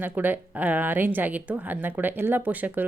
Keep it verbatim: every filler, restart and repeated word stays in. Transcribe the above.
ಕೂಡ ಅರೇಂಜ್ ಆಗಿತ್ತು. ಅದನ್ನ ಕೂಡ ಎಲ್ಲ ಪೋಷಕರು.